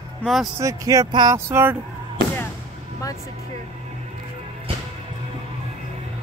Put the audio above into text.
Most secure password? Yeah, mine's secure.